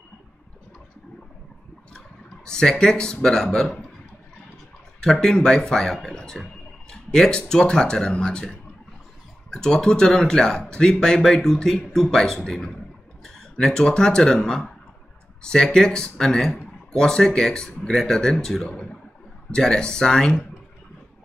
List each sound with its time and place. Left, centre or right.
2.0 s speech: centre
5.0 s speech: centre